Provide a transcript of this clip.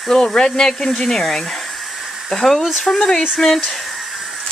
Little redneck engineering. The hose from the basement.